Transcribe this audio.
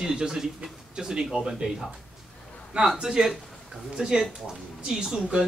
其实就是 Link Open Data。那这些技术跟